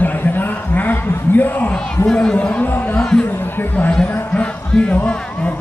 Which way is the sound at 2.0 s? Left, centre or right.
Centre.